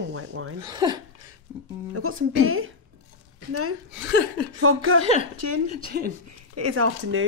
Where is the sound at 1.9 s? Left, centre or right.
Right.